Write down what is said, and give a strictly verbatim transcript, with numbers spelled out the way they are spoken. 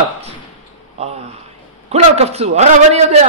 כולם קפצו, הרב אני יודע.